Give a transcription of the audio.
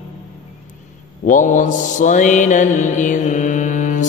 ووصينا الإنسان.